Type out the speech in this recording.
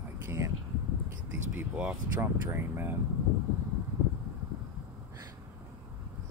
I can't get these people off the Trump train, man.